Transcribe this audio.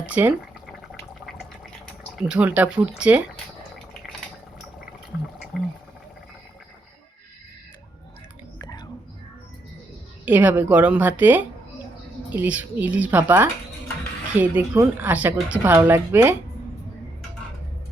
পাচ্ছেন ঝোলটা ফুটছে। এভাবে গরম ভাতে ইলিশ ভাপা খেয়ে দেখুন, আশা করছি ভালো লাগবে।